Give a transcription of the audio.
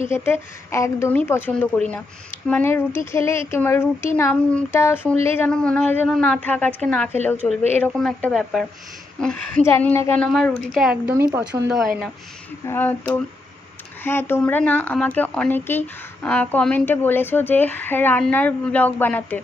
খেতে একদমই পছন্দ করি না। মানে রুটি খেলে কিংবা রুটি নামটা শুনলেই যেন মনে হয় যেন না থাক, আজকে না খেলেও চলবে, এরকম একটা ব্যাপার। জানি না কেন আমার রুটিটা একদমই পছন্দ হয় না। তো হ্যাঁ, তোমরা না আমাকে অনেকেই কমেন্টে বলেছো যে রান্নার ব্লগ বানাতে।